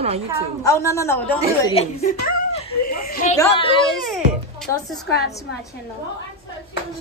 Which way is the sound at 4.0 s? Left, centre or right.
Centre.